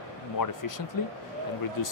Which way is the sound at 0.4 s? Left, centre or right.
Left.